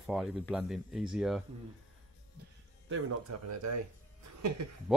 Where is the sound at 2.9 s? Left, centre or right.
Right.